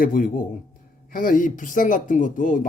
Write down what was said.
보이고 항상 이 불상 같은 것도.